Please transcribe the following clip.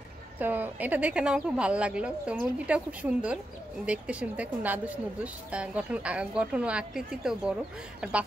তো এটা দেখে না আমার খুব ভালো লাগলো। তো মুরগিটাও খুব সুন্দর দেখতে শুনতে, খুব নাদুস নুদুস, গঠন ও আকৃতিতেও বড়, আর।